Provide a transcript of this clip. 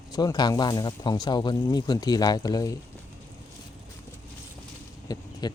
โซนข้างบ้านนะครับห้องเช่าเพิ่นมีพื้นที่หลายก็เลย เฮ็ด